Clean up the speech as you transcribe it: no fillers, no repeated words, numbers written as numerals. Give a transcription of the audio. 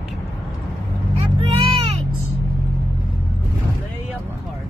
A bridge. Alea Park.